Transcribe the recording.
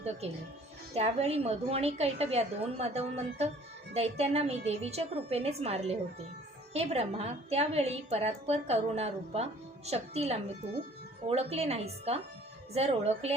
केले. त्यावेळी मधु आणि कैटभ या दोन मदवंत दैत्यांना मी देवीच्या कृपेनेच मारले होते. हे ब्रह्मा, त्यावेळी परात्पर करुणारूपा शक्तीला तू ओळखले नाहीस का? जर ओळखले.